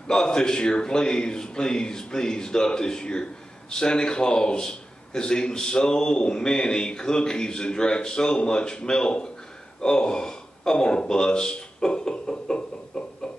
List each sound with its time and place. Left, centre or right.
0.1 s a man's voice: centre